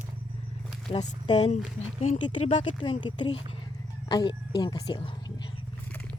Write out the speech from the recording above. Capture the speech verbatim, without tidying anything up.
Plus ten. twenty-three. Bakit twenty-three? Ay, yan kasi oh.